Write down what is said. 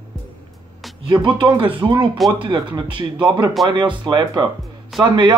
Jebote, on ga zunu u potiljak, znači dobro je, pa nije oslepeo. Sad me ja.